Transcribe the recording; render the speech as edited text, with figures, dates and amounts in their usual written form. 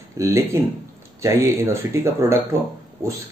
लेकिन चाहे यूनिवर्सिटी का प्रोडक्ट हो, उस।